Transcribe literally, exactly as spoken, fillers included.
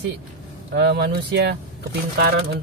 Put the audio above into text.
Uh, manusia kepintaran untuk.